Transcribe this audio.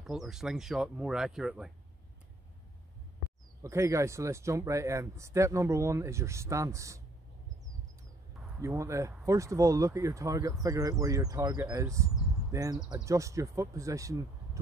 Or slingshot more accurately. Okay guys, so let's jump right in. Step number one is your stance. You want to first of all look at your target, figure out where your target is, then adjust your foot position.